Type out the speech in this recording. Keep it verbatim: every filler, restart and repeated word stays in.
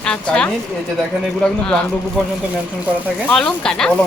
আচ্ছা। কাইনির। এই যে দেখেন, এগুলো কিন্তু ব্র্যান্ড লোগো পর্যন্ত মেনশন করা থাকে। অলংকার না?